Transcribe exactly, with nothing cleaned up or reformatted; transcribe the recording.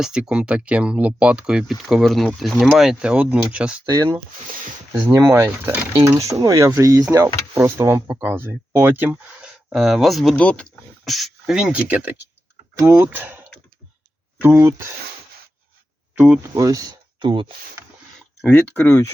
Пластиком таким, лопаткою підковернути. Знімаєте одну частину, знімаєте іншу. Ну, я вже її зняв, просто вам показую. Потім е, у вас будуть вінтики такі. Тут, тут, тут, ось тут. Відкручуєте.